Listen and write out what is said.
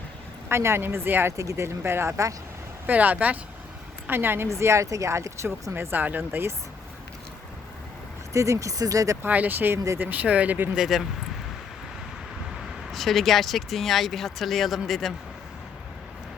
Anneannemi ziyarete gidelim beraber. Beraber anneannemi ziyarete geldik. Çubuklu Mezarlığı'ndayız. Dedim ki sizle de paylaşayım dedim. Şöyle bir dedim. Şöyle gerçek dünyayı bir hatırlayalım dedim.